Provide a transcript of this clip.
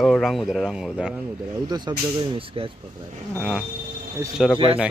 ओ रंग उधर, रंग उधर। रंग उधर है, उधर सब जगह में स्क्रैच पकड़ा है। हाँ चलो कोई नहीं।